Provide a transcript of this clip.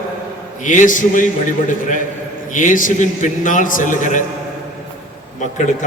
இயேசுவை வழிபடுகிற, இயேசுவின் பின்னால் செல்லுகிற மக்களுக்கு.